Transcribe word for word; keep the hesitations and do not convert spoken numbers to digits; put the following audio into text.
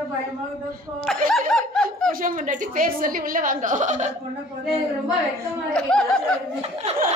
புருஷன் பொண்டாட்டி பேர் சொல்லி உள்ள வாங்க. ரொம்ப வெக்கமா இருக்கு.